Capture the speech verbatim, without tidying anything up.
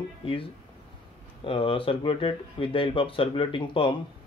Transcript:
Is uh, circulated with the help of circulating pump.